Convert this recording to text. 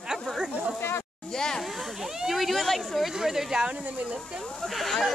Ever. Yeah. Do we do it like swords where they're down and then we lift them?